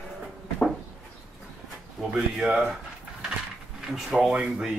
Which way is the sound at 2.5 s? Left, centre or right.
Centre.